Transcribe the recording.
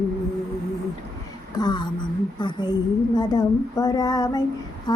காமம் பகை மதம் பொறாமை.